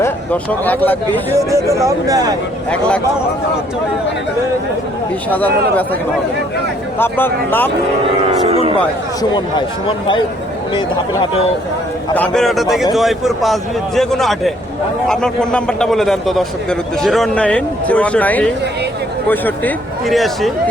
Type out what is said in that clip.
দর্শক, 1,20,000 হলে বেচা কেনা হবে। তা আপনার নাম? সুমন ভাই। সুমন ভাই, সুমন ভাই উনি ধাপের হাটেও। ধাপের হাটে থেকে জয়পুর 5 যে কোনো হাটে। আপনার ফোন নাম্বারটা বলে দেন তো দর্শকদের উদ্দেশ্যে। 09 09 65 65 83।